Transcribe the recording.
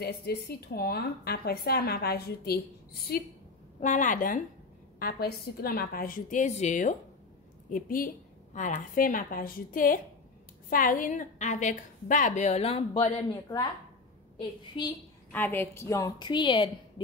Zès de sitwon an. Apre sa, m ap ajoute sik lan ladan. Apre sik lan, m ap ajoute ze yo. Epi, alafen, m ap ajoute farin avèk babè lan, buttermilk la. Epi, avèk yon kiyè.